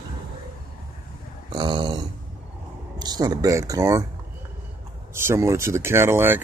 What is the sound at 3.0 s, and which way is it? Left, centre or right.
Speech, centre.